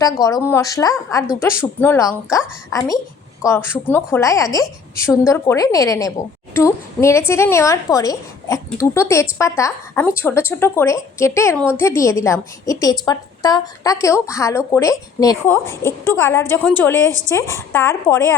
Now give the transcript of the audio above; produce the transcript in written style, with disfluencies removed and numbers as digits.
গরম মশলা আর দুটো শুকনো লঙ্কা আমি শুকনো খোলায় আগে সুন্দর করে নেড়ে নেব। একটু নেড়ে চেড়ে নেওয়ার পরে দুটো তেজপাতা আমি ছোট ছোট করে কেটে এর মধ্যে দিয়ে দিলাম। এই তেজপাতাটাকেও ভালো করে নেড়ে একটু কালার যখন চলে এসছে তারপরে।